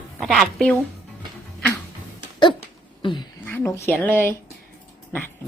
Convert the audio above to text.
กระดาษปลิว อ้าว อึ๊บนะหนูเขียนเลย นะ